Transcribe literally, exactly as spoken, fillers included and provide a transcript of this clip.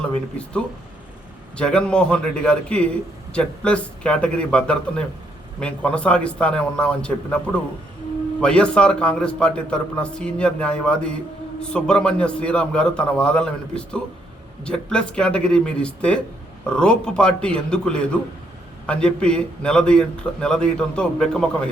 వినిపిస్తూ జగన్మోహన్ రెడ్డి గారికి Z plus category భద్రతని మేము కొనసాగిస్తానే ఉన్నామని చెప్పినప్పుడు వైఎస్ఆర్ కాంగ్రెస్ పార్టీ తరపున సీనియర్ న్యాయవాది సుబ్రహ్మణ్య శ్రీరామ్ గారు తన వాదనలు వినిపిస్తూ Z plus category మీరు ఇస్తే రోప్ పార్టీ ఎందుకు లేదు అని చెప్పి నిలదీయ నిలదీయటంతో బిక్కముఖం.